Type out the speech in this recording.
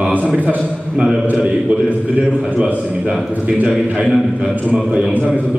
340마력짜리 모델에서 그대로 가져왔습니다. 그래서 굉장히 다이나믹한 조망과 영상에서도.